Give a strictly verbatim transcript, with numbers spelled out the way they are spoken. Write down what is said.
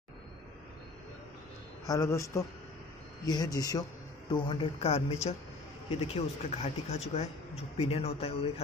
Hello दोस्तों, ये है जिसियो टू हंड्रेड का आर्मेचर। ये देखिए उसका घाटी खा चुका है, जो पिनियन होता है वो।